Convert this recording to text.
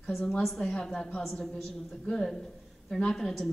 Because unless they have that positive vision of the good, they're not going to